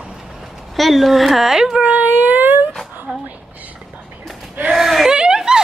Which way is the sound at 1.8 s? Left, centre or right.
Right.